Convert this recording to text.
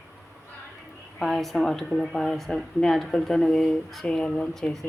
పాయసం, అటుకుల పాయసం అన్నీ అటుకులతోనే చేయాలని చేసి.